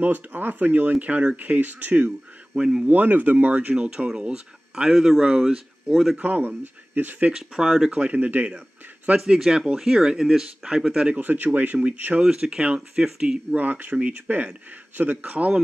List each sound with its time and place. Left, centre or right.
0.0 s speech: right
2.5 s speech: centre
2.9 s speech: right
3.7 s speech: right
4.9 s speech: centre
6.1 s speech: right
7.3 s speech: centre
7.9 s speech: right
9.2 s speech: centre
11.1 s speech: right
12.2 s speech: centre
13.6 s speech: right